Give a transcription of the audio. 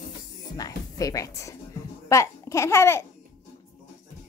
My favorite. But I can't have it.